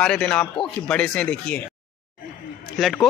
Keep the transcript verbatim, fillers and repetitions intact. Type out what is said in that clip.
रहे थे ना आपको कि बड़े से हैं, देखिए लटको।